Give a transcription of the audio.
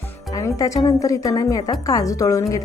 आणि त्याच्यानंतर इथं ना मी आता काजू तळून घेते.